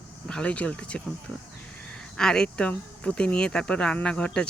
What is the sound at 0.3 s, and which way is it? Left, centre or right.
Speech, centre.